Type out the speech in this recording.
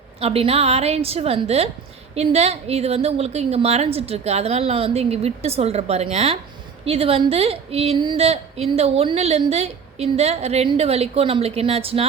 அப்படின்னா அரை இன்ச்சு வந்து இது வந்து உங்களுக்கு இங்கே மறைஞ்சிட்ருக்கு. அதனால் நான் வந்து இங்கே விட்டு சொல்கிறேன் பாருங்கள். இது வந்து இந்த 1லேருந்து இந்த 2 வரைக்கும் நம்மளுக்கு என்னாச்சுன்னா.